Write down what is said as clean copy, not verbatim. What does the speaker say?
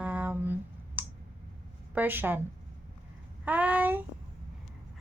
Persian. Hi!